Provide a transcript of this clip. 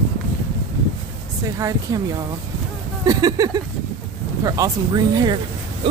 Say hi to Kim, y'all. Her awesome green hair.